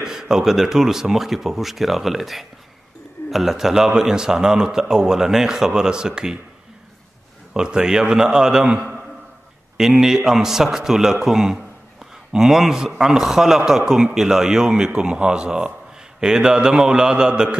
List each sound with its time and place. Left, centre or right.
0.0 s a man's voice: centre
7.5 s a man's voice: centre